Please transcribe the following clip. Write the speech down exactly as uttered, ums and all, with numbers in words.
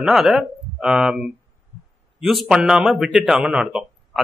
அதை யூஸ் பண்ணாம விட்டுட்டாங்கன்னு அர்த்தம்.